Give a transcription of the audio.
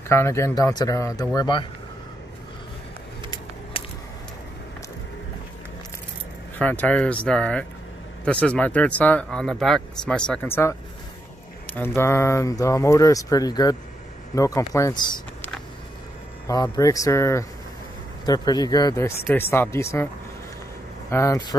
Kind of getting down to the wear by. Front tires, they're alright. This is my third set. On the back, it's my second set. And then the motor is pretty good. No complaints. Brakes are, they're pretty good. They stop decent. And for